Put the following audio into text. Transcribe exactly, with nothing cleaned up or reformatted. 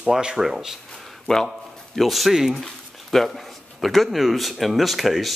Splash rails. Well, you'll see that the good news in this case